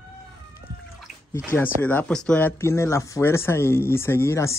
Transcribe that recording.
Y que a su edad pues todavía tiene la fuerza y seguir así.